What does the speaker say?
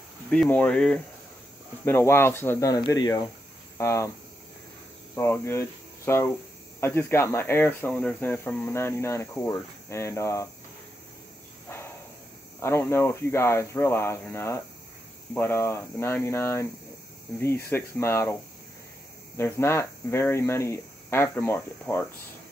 Bmore here. It's been a while since I've done a video. It's all good. So I just got my air cylinders in from a 99 Accord, and I don't know if you guys realize or not, but the 99 V6 model, there's not very many aftermarket parts.